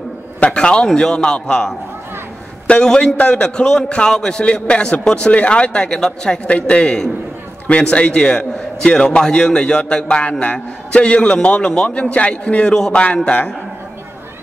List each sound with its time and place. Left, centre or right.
0.4 s a man's voice: centre
12.7 s a man's voice: centre
13.0 s a man's voice: left